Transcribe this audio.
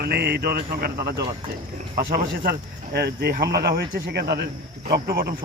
এই ধরনের সংখ্যাটা তারা জড়াচ্ছে। পাশাপাশি স্যার, যে হামলাটা হয়েছে সেখানে তাদের top to bottom.